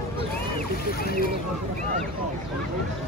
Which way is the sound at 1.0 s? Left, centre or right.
Left.